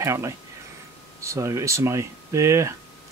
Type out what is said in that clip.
Apparently. So SMA there.